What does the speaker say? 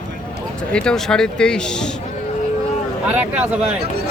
আচ্ছা, এটাও 23.5। আর একটা আছে ভাই।